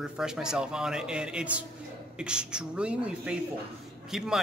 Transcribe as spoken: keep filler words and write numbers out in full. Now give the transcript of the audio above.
Refresh myself on it, and it's extremely faithful. Keep in mind,